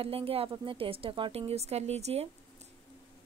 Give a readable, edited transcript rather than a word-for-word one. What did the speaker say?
लेंगे, आप अपने test according use कर लीजिए।